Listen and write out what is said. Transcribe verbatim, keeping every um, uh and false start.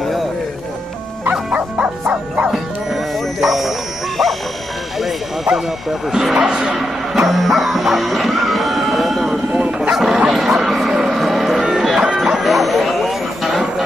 Up. And uh, I've been up ever since. The weather report was ten thirty or ten forty-five, something like that.